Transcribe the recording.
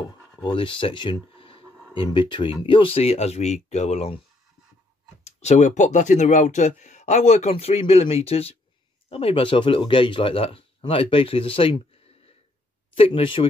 Or this section in between. You'll see as we go along. So we'll pop that in the router. I work on 3 millimeters. I made myself a little gauge like that, and that is basically the same thickness, shall we